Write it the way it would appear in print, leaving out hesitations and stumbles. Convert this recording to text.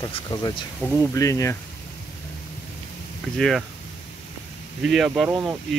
Так сказать, углубление, где вели оборону и